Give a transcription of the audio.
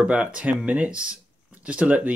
About 10 minutes, just to let the